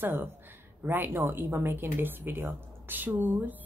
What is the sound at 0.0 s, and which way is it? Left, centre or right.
A woman's voice, right.